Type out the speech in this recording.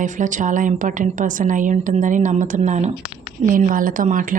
లైఫ్లో చాలా important person అయి ఉంటుందని నమ్ముతున్నాను. నేను వాళ్ళతో మాట్లాడాను.